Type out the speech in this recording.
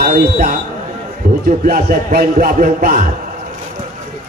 Alista 17 set point 24.